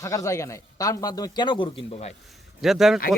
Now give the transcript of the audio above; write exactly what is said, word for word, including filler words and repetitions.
থাকার জায়গা নাই, তার মাধ্যমে কেন গরু কিনবো ভাই? রিয়াদ ভাই, আমি।